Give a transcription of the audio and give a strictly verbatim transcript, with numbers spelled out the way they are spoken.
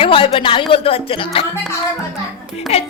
ভয় পায় না, আমি বলতে পারছি না।